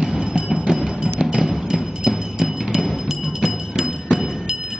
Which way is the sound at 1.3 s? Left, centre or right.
Centre.